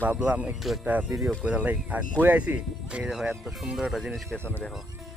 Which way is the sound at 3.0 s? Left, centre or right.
Centre.